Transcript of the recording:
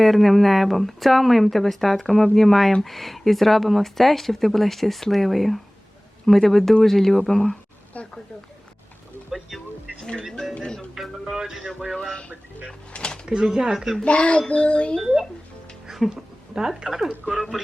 Мирним небом. Цьомаємо тебе з татком, обнімаємо і зробимо все, щоб ти була щасливою. Ми тебе дуже любимо. Дякую. Пані Лусечка, вітаю з днем народження, моя лапочка. Кажи дякую. Дякую. Татко? Скоро.